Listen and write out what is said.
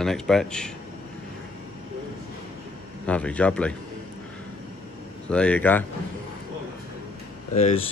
The next batch. Lovely jubbly. So there you go. There's